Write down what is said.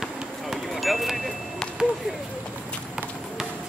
Oh, you want double that?